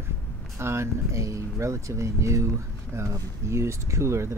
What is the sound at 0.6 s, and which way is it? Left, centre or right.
Speech, right.